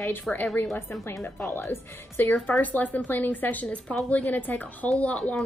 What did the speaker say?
For every lesson plan that follows. So your first lesson planning session is probably going to take a whole lot longer.